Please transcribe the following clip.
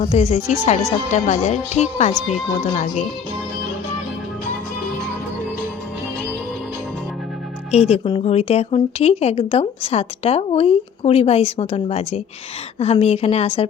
মতো এসেছি 7:30 বাজার ঠিক 5 মিনিট মতন আগে। এই দেখুন ঘড়িতে এখন ঠিক একদম 7টা ওই 20-22 মতন বাজে। আমি এখানে আসার